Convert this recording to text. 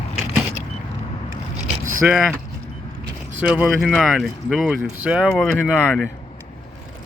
Все в оригіналі, друзі, все в оригіналі.